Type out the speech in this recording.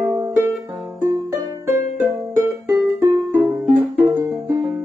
(no speech)